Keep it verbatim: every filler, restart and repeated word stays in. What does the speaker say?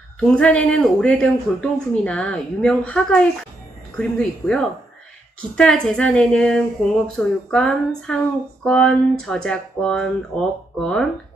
동산에는 오래된 골동품이나 유명 화가의 그림도 있고요. 기타 재산에는 공업소유권, 상권, 저작권, 어업권,